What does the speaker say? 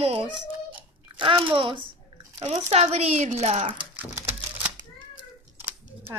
Vamos. Vamos a abrirla.